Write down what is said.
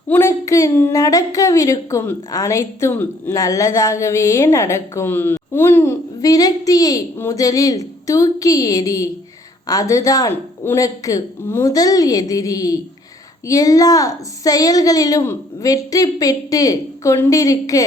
உனக்கு நடக்கவிருக்கும் அனைத்தும் நல்லதாகவே நடக்கும். உன் விரக்தியை முதலில் தூக்கி எறி. அதுதான் உனக்கு முதல் எதிரி. எல்லா செயல்களிலும் வெற்றி பெற்று கொண்டிருக்க.